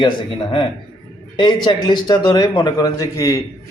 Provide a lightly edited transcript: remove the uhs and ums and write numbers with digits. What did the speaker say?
আছে কিনা। হ্যাঁ, এই চেকলিস্টটা ধরে মনে করেন যে কি।